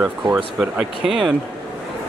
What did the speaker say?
Of course, but I can.